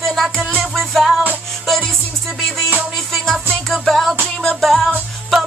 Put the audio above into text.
I can live without, but he seems to be the only thing I think about, dream about. But